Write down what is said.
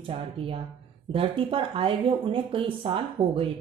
विचार किया। धरती पर आए हुए उन्हें कई साल हो गए।